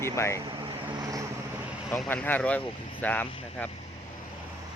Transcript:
ปีใหม่ 2563 นะครับ